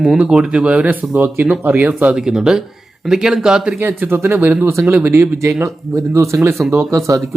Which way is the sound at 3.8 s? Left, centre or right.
Right.